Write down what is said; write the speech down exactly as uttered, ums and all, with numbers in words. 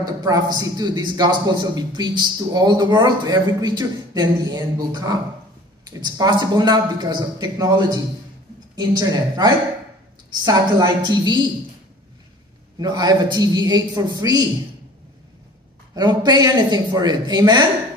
Of prophecy too. These gospels will be preached to all the world, to every creature, then the end will come. It's possible now because of technology, internet, right? Satellite T V. You know, I have a T V eight for free. I don't pay anything for it. Amen?